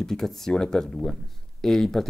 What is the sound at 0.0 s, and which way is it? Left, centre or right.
Speech, centre.